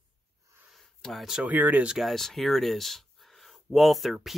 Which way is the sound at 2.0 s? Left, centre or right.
Centre.